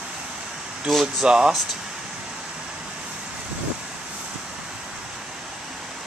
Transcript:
Dual exhaust.